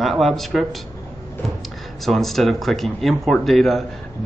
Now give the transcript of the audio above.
MATLAB script. So instead of clicking import data,